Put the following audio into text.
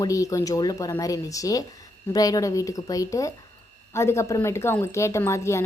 முடி கொஞ்சம் உள்ளே போகிற மாதிரி இருந்துச்சு. ப்ரைடோட வீட்டுக்கு போயிட்டு அதுக்கப்புறமேட்டுக்கு அவங்க கேட்ட மாதிரியான.